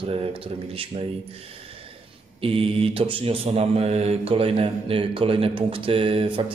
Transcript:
Które mieliśmy i to przyniosło nam kolejne punkty.